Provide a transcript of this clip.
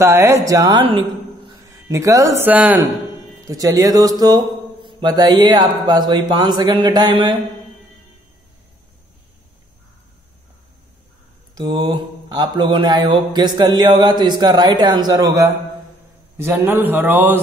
है John Nicholson. तो चलिए दोस्तों बताइए, आपके पास वही 5 सेकंड का टाइम है। तो आप लोगों ने I hope guess कर लिया होगा। तो इसका राइट आंसर होगा जनरल।